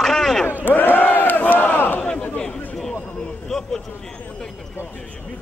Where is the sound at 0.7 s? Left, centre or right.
Left.